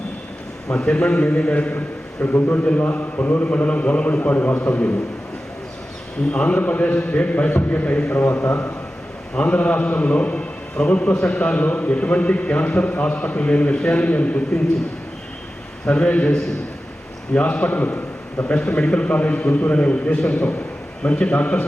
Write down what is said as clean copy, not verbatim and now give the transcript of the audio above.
మా chairman, managing director ఇక్కడ గుంటూరు జిల్లా పొన్నూరు మండలం గొల్లమూడిపాడు వాస్తవ్యులు. ఈ ఆంధ్రప్రదేశ్ స్టేట్ బైఫర్కేట్ అయిన తర్వాత ఆంధ్ర రాష్ట్రంలో ప్రభుత్వ సెక్టార్లో ఎటువంటి క్యాన్సర్ హాస్పిటల్ లేని విషయాన్ని మేము గుర్తించి, సర్వే చేసి, ఈ hospital the best medical college Guntur అనే ఉద్దేశంతో మంచి డాక్టర్స్.